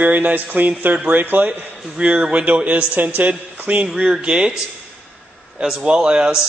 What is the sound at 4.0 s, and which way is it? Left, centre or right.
Speech, centre.